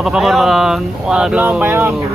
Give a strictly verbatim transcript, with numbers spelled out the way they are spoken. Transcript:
Apa kabar, Bang? Waduh.